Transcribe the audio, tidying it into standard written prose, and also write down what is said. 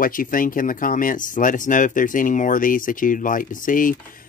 What you think in the comments. Let us know if there's any more of these that you'd like to see.